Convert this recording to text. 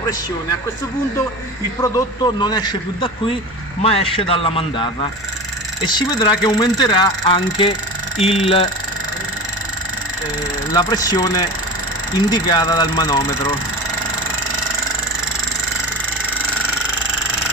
Pressione. A questo punto il prodotto non esce più da qui, ma esce dalla mandata e si vedrà che aumenterà anche la pressione indicata dal manometro.